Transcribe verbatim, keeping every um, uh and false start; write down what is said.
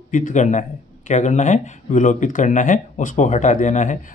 करना है। क्या करना है? विलोपित करना है, उसको हटा देना है।